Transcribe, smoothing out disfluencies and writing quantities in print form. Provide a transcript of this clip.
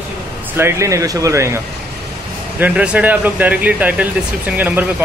Slightly negotiable रहेगा। जो interested है आप लोग directly title description के नंबर पे।